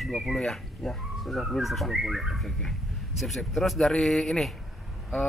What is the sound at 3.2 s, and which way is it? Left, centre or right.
Speech, centre.